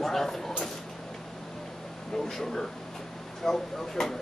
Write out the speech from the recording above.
Nothing. No sugar. No, no sugar.